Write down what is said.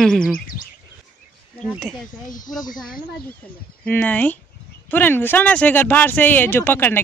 लगाते कैसे है ये? पूरा घुसाना ना बाजू इसके अंदर? नहीं, पूरा नहीं घुसाना से अगर बाहर से ही है जो पकड़ने।